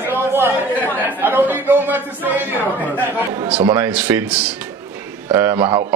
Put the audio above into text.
I don't need no man to say anything. So my name's Fids. I